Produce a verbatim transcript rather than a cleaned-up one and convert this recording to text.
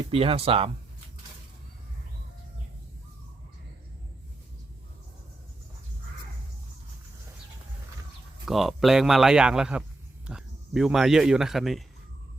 ปีห้าสาม ก็แปลงมาหลายอย่างแล้วครับ บิวมาเยอะอยู่นะคันนี้